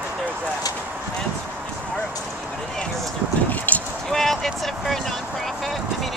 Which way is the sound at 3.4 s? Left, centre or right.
Left.